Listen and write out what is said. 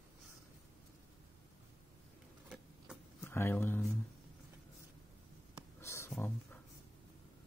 Island. Swamp.